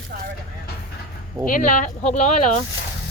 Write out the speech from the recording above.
โอ้ เห็นเหรอหกล้อเหรอ